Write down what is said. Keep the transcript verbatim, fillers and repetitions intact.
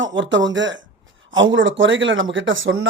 ஒருத்தவங்க அவங்களோட குறைகளை நம்ம கிட்ட சொன்னா.